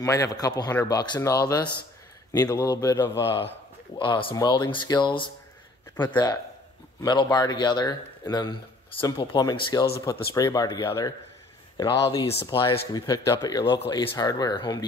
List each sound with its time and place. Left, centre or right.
0.0 s speech: centre